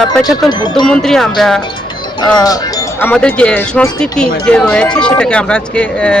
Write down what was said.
পেচারথল বুদ্ধ মন্দিরে আমরা আমাদের যে সংস্কৃতি যে রয়েছে সেটাকে আমরা আজকে।